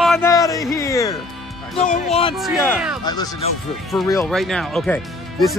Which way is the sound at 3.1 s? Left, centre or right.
Centre.